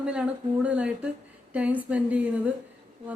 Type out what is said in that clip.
തമ്മിലാണ് കൂടുതലായിട്ട് time spend ചെയ്യുന്നത്.